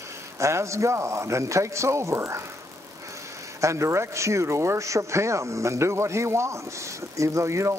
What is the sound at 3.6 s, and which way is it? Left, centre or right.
Speech, right.